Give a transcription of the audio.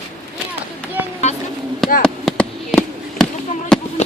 Нет, тут денег. Да. Ну, там вроде бы.